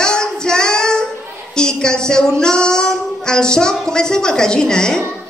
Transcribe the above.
Taronja i que el seu nom, el so, comença igual que Gina, eh?